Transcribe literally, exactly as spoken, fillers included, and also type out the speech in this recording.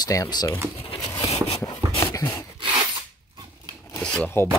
Stamps, so this is a whole box.